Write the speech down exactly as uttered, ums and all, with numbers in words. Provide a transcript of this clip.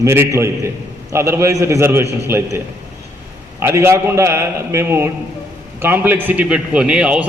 మెరిట్లో అయితే, అదర్వైజ్ రిజర్వేషన్స్లో అయితే. అది కాకుండా మేము కాంప్లెక్సిటీ పెట్టుకొని అవసరం.